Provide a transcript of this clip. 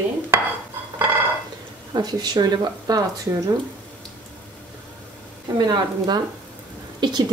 Hafif şöyle dağıtıyorum. Hemen ardından 2